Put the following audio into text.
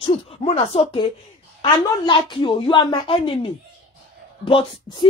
Truth. Make una say, okay, I no like you, you are my enemy. But see.